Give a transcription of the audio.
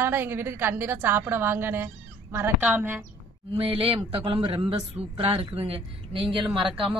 எங்கள் வீட்டுக்கு கண்டிப்பாக சாப்பிட வாங்கண்ணே, மறக்காம. உண்மையிலேயே முட்டை குழம்பு ரொம்ப சூப்பராக இருக்குதுங்க. நீங்களும் மறக்காம.